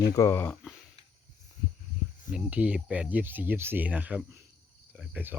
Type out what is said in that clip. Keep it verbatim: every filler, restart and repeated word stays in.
นี่ก็ เน้นที่แปดยี่สี่ยี่สี่นะครับ ใส่ไปสอง